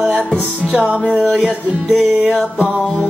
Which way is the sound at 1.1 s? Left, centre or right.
Centre.